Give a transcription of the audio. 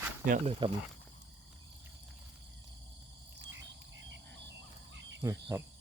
เนี่ยเลยครับ นี่ครับ